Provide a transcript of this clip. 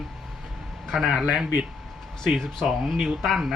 ขนาดแรงบิด 42 นิวตัน